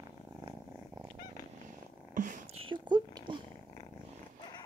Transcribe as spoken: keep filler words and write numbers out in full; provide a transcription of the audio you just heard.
So good.